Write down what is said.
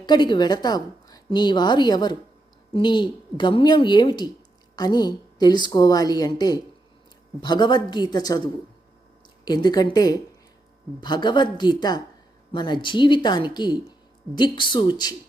ఎక్కడికి వెడతావు, నీ వారు ఎవరు, నీ గమ్యం ఏమిటి అని తెలుసుకోవాలి అంటే భగవద్గీత చదువు. ఎందుకంటే భగవద్గీత మన జీవితానికి దిక్సూచి.